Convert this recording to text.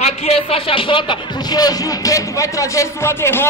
Aqui é essa chacota, porque hoje o preto vai trazer sua derrota.